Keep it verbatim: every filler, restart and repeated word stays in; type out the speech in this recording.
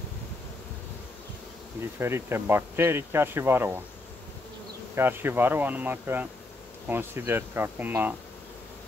Diferite bacterii, chiar și varoa. Chiar și varoa, numai că consider că acum